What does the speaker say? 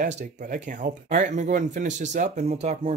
But I can't help it. All right, I'm gonna go ahead and finish this up and we'll talk more.